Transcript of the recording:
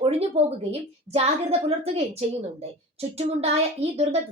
ഒഴിഞ്ഞു പോകുകയും ജാഗ്രത പുലർത്തുകയും ചെയ്യുന്നുണ്ട്. ചുറ്റുമുണ്ടായ ഈ ദുരന്തത്തിൽ.